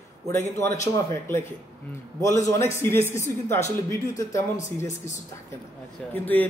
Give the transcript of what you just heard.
ওটা কিন্তু অনেক সময় ফেক লেখে, বলে যে অনেক সিরিয়াস কিছু, কিন্তু আসলে ভিডিওতে তেমন সিরিয়াস কিছু থাকে না। কিন্তু।